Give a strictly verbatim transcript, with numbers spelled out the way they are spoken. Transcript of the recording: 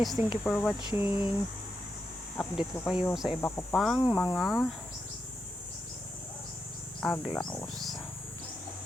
Thank you for watching. Update ko kayo sa iba ko pang mga aglaos.